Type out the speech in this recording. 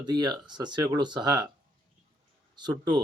ಔಷಧೀಯ ಸಸ್ಯಗಳು ಸಹ ಸುಟ್ಟು.